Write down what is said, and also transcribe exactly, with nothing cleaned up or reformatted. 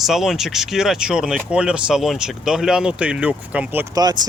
Салончик шкіра, чорний колір, салончик доглянутий, люк в комплектації.